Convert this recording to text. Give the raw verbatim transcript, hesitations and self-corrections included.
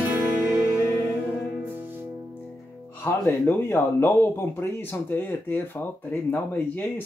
Halleluja, Lob und Preis und Ehre dir, Vater, im Namen Jesu.